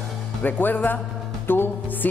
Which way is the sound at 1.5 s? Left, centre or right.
Left.